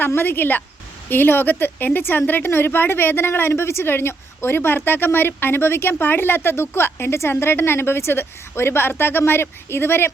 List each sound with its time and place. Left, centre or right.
0.2 s speech: left